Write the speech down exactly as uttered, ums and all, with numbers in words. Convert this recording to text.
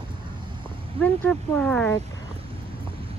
Winter Park.